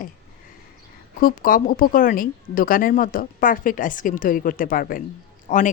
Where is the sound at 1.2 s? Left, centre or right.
Left.